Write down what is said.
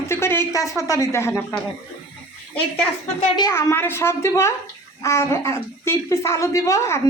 করে এই তেজপাতাটি দেখেন আপনারা, এই তেজপাতাটি আমার সব দিব, আর 3 পিস আলু দিব আর।